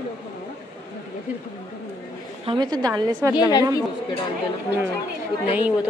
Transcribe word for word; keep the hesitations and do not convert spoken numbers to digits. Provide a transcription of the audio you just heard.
हमें तो डालने से मतलब है ना, हम उसके डाल देना। हम्म, नहीं वो तो।